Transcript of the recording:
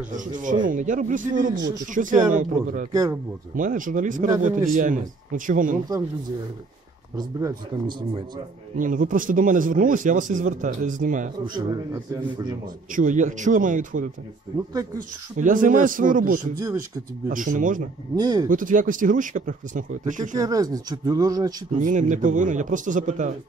Шановний, я роблю свою роботу. Що це я маю прибирати? Какая работа? У мене журналістська робота, Не надо меня діяльність. Ну чого не? Вон там люди разбираются, там и снимайте. Ні, ну ви просто до мене звернулися, я вас і звертаю, знімаю. Слушай, отойди, пожалуйста. Чого я маю відходити? Ну так и что ты Ну, я на меня займаюся своєю смотришь, роботою. А Девочка тебе или що, не можна? Нет. Ви тут в якості грузчика знаходитесь чи що? Да какая разница, что ты должен отчитываться Ні, не передо мной. повинен, я просто запитав.